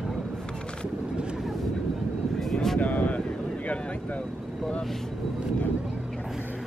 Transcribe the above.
And you gotta think though.